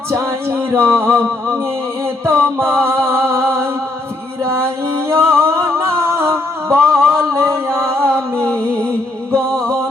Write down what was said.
চাই রঙে তোমায়, ফিরাইও না বলে আমি।